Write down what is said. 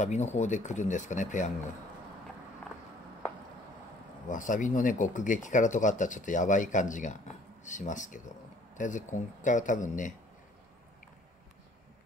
サビの方で来るんですかね、ペヤング。わさびのね、極激辛とかあったらちょっとやばい感じがしますけど。とりあえず今回は多分ね、